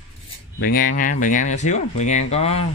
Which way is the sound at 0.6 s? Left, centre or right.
Left.